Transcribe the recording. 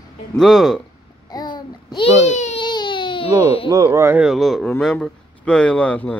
Look. E. Look right here. Look, remember? Spell your last name.